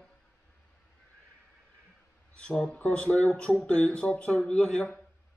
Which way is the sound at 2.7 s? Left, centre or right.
Left.